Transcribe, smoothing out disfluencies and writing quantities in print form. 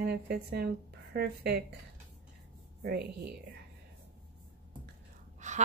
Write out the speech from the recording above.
And it fits in perfect right here.